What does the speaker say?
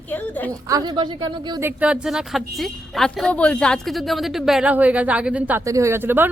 আশেপাশে কেন কেউ দেখতে পাচ্ছে না খাচ্ছি। আজকেও বলছে, আজকে যদি আমাদের একটু বেলা হয়ে গেছে, আগের দিন তাড়াতাড়ি হয়ে গেছিল।